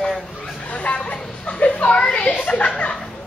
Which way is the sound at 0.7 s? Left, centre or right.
Left.